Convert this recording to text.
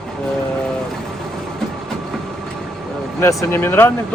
Внесення мінеральних.